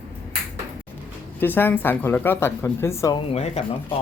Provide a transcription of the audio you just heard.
พี่ช่างสานขนแล้วก็ตัดขนขึ้นทรงไว้ให้กับน้องปอ